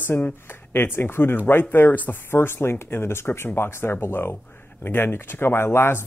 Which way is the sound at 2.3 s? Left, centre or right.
Left.